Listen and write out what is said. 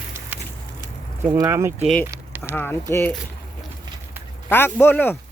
ลงน้ำให้เจ๊ อาหารเจ๊ ตักบนเลย